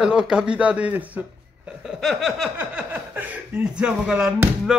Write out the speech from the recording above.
L'ho capito adesso. Iniziamo con la.